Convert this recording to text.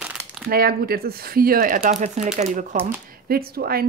Naja gut, jetzt ist 4, er darf jetzt ein Leckerli bekommen. Willst du einen?